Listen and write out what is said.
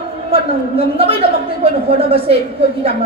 ꯉꯝꯅꯕꯒꯤꯗꯃꯛꯇ ꯑꯩꯈꯣꯏꯅ ꯍꯣꯠꯅꯕꯁꯦ ꯑꯩꯈꯣꯏꯒꯤ ꯌꯥꯝꯅ꯫